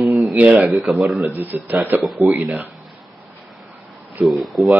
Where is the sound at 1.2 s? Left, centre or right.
Right.